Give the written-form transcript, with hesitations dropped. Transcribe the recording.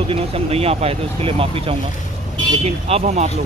दिनों से हम नहीं आ पाए थे, उसके लिए माफ़ी चाहूँगा, लेकिन अब हम आप लोग।